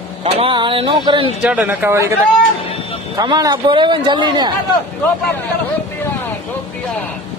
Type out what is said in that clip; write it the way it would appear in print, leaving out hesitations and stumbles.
ખમા આને નો કરે ને ચડે નકાવારી કદાચ ખમાણ આપો રે ને જલ્દી ને.